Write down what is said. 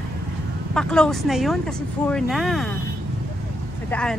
Pa-close na yun kasi 4 na. Sa daan.